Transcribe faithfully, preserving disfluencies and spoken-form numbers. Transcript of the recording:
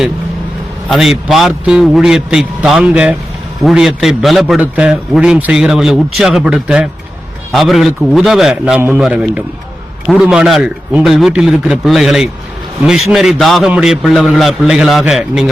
அதை பார்த்து ஊழியத்தை தாங்க, ஊழியத்தை பலப்படுத்த, ஊழியம் செய்கிறவர்களை உற்சாகப்படுத்த, அவர்களுக்கு உதவ நாம் முன்வர வேண்டும். கூடுமானால் உங்கள் வீட்டில் இருக்கிற பிள்ளைகளை மிஷனரி தாகமுடைய பிள்ளைகளா பிள்ளைகளாக நீங்கள்.